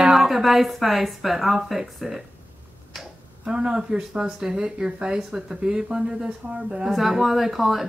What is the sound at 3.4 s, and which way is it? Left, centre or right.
Speech, right.